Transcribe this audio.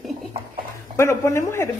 Bueno, ponemos a hervir.